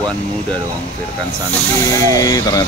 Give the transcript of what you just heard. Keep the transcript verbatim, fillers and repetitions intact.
Tuan muda dong, Firkan Sandi. Ternyata.